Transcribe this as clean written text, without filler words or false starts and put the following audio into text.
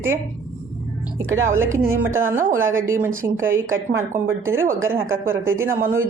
ಈ ಕಡೆ ಅವಲಕ್ಕಿ ನೆನೆ ಮಟ್ಟ ನಾನು ಉಳ್ಳಾಗಡ್ಡಿ, ಮೆಣಸಿನ್ಕಾಯಿ ಕಟ್ ಮಾಡ್ಕೊಂಡ್ಬಿಡ್ತೀನಿ ರೀ. ಒಗ್ಗರಣೆ ಹಾಕಕ್ಕೆ ಬರ್ತೈತಿ. ನಮ್ಮ ಮನು.